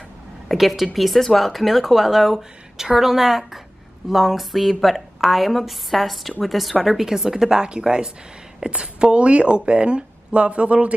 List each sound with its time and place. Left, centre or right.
0.5 s speech: centre; by 10.9 s right